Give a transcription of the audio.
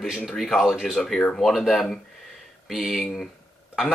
Division III colleges up here. One of them being, I'm